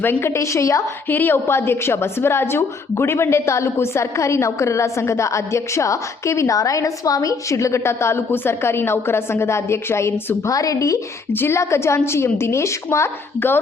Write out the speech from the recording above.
ವೆಂಕಟೇಶಯ್ಯ, ಹಿರಿಯ ಉಪಾಧ್ಯಕ್ಷ ಬಸವರಾಜು, ಗುಡಿಬಂಡೆ ತಾಲೂಕು ಸರ್ಕಾರಿ ನೌಕರರ ಸಂಘದ ಅಧ್ಯಕ್ಷ ಕೆವಿ ನಾರಾಯಣಸ್ವಾಮಿ, ಶಿಡ್ಲಘಟ್ಟ ತಾಲೂಕು ಸರ್ಕಾರಿ ನೌಕರರ ಸಂಘದ ಅಧ್ಯಕ್ಷ ಎನ್ ಸುಬ್ಬಾರೆಡ್ಡಿ, ಜಿಲ್ಲಾ ಖಜಾಂಚಿ ಎಂ ದಿನೇಶ್ ಕುಮಾರ್,